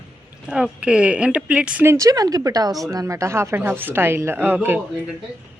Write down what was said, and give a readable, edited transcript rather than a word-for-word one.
Okay, అంటే pleats నుంచి మనకి బుటా వస్తుంది అనమాట, half and half style. Okay. ఏంటంటే.